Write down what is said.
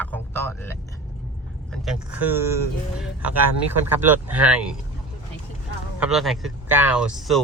ของต้อนแหละ มันจังคือเฮาก็มีคนขับรถให้ ขับรถให้คือเก่า ขับรถให้คือเก่าสู